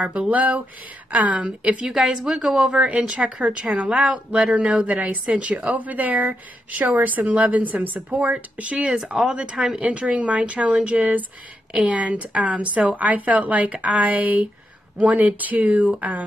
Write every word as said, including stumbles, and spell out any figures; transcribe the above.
Below. Um, if you guys would go over and check her channel out, let her know that I sent you over there, show her some love and some support. She is all the time entering my challenges, and um, so I felt like I wanted to um,